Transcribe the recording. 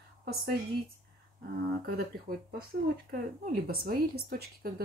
посадить, когда приходит посылочка, ну, либо свои листочки, когда